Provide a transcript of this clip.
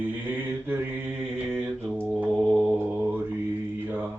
Дорія.